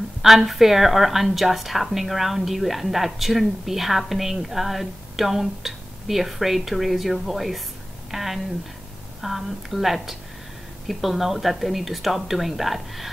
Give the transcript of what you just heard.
unfair or unjust happening around you and that shouldn't be happening, don't be afraid to raise your voice and let people know that they need to stop doing that.